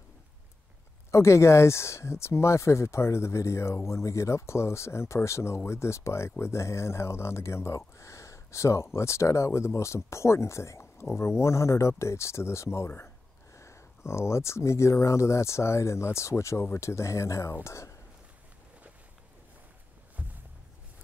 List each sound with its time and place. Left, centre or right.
1.1 s speech: left